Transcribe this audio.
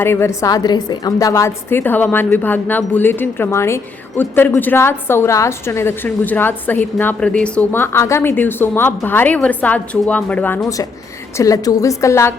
ભારે વરસાદ રહેશે. અમદાવાદ સ્થિત હવામાન વિભાગના બુલેટિન પ્રમાણે ઉત્તર ગુજરાત, સૌરાષ્ટ્ર અને દક્ષિણ ગુજરાત સહિતના પ્રદેશોમાં આગામી દિવસોમાં ભારે વરસાદ જોવા મળવાનો છે. છેલ્લા 24 કલાક.